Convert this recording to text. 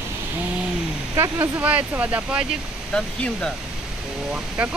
Как называется водопадик? Данхинда. Какой?